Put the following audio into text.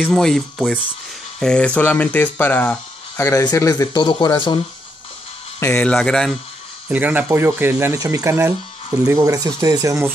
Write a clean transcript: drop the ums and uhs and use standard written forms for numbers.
Mismo y pues solamente es para agradecerles de todo corazón el gran apoyo que le han hecho a mi canal. Pues le digo, gracias a ustedes somos.